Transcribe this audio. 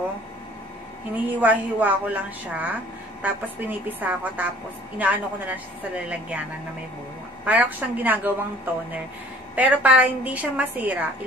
Hinihiwa-hiwa ko lang siya. Tapos pinipisa ko, tapos inaano ko na lang siya sa lalagyanan na may bulak. Para ko siyang ginagawang toner. Pero para hindi siya masira,